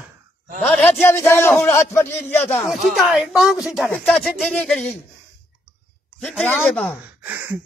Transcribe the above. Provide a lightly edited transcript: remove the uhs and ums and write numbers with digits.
ݙاڈھا تھیا وی تھیا، ہݨ ہتھ پٹی ڳیا تاں۔ توں سدھا ہے، ٻانہہ کوں سدھا رکھ۔ سدھی نہیں کری۔ سدھی کری ٻانہہ۔